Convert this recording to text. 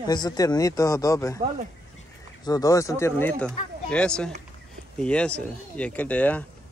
Esos tiernito, esos dos, ve. Esos dos están tiernitos. Ese y ese. Y aquel de allá.